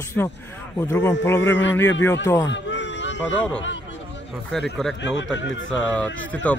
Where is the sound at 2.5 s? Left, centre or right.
Left.